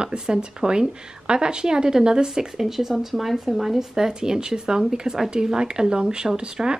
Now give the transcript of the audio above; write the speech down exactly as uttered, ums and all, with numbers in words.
The center point. I've actually added another six inches onto mine, so mine is thirty inches long because I do like a long shoulder strap.